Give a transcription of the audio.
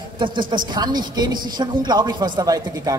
Das kann nicht gehen. Es ist schon unglaublich, was da weitergegangen